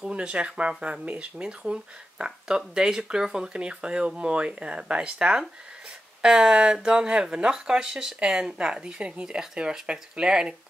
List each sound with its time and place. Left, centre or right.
0.1 s speech: right